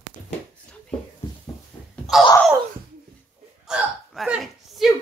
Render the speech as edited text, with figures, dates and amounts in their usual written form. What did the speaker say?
Stop it. Oh! Right.